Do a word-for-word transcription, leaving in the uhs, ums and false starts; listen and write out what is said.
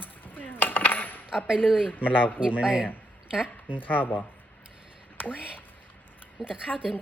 เอาไปเลย มันลาวกูไหมแม่ ฮะ กินข้าวบ่ โอ้ยมันจะข้าวเต็ม